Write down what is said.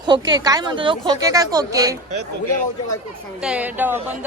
खोके काय म्हणतो तो? खोके काय कोके ते बंद.